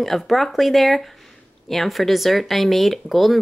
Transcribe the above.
Of broccoli there. And for dessert, I made golden